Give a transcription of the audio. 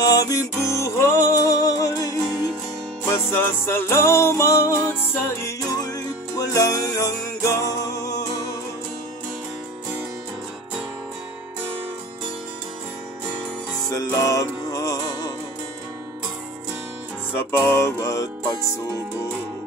Aming buhay, pasasalamat sa iyo'y walang hanggan. Salamat sa bawat pagsubok.